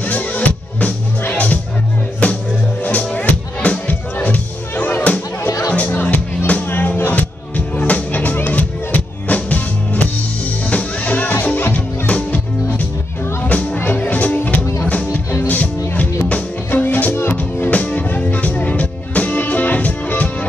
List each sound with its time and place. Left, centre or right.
0.0 s music: left
6.7 s music: left
13.7 s music: left
16.7 s music: left
17.1 s music: left
17.6 s music: left